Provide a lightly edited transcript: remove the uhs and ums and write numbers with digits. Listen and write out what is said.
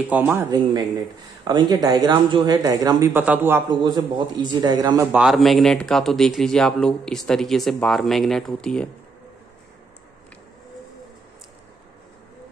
Comma ring magnet. अब इनके diagram जो है, डायग्राम भी बता दूं आप लोगों से, बहुत इजी डायग्राम है। बार मैग्नेट का तो देख लीजिए आप लोग, इस तरीके से बार मैग्नेट होती है।